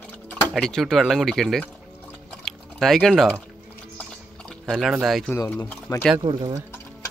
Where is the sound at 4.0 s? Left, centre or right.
Centre.